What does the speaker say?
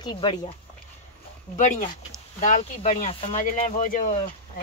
की बढ़िया बढ़िया दाल की बढ़िया समझ लें, वो जो।